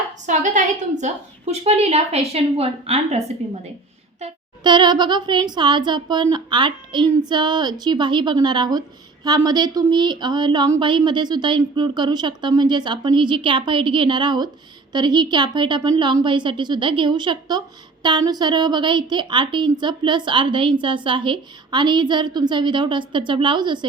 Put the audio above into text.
स्वागत आहे तुमचं पुष्पलीला fashion world and रेसिपीमध्ये. तर बघा फ्रेंड्स, आज आपण 8 इंचची बाही बघणार आहोत. ह्यामध्ये तुम्ही लाँग बाहीमध्ये सुद्धा इन्क्लूड करू शकता. म्हणजेच आपण ही जी कॅप हाईट घेणार आहोत, तर ही कॅप हाईट आपण लाँग बाहीसाठी सुद्धा घेऊ शकतो. त्यानुसार बघा, इथे 8 इंच प्लस अर्धा इंच असं आहे आणि जर तुमचा विदाऊट अस्तरचा ब्लाऊज असेल.